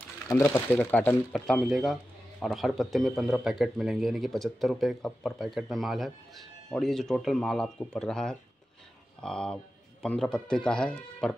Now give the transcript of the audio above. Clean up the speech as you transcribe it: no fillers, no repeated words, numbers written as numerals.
15 पत्ते का कार्टन पत्ता मिलेगा और हर पत्ते में 15 पैकेट मिलेंगे, यानी कि 75 रुपये का पर पैकेट में माल है। और ये जो टोटल माल आपको पड़ रहा है 15 पत्ते का है पर।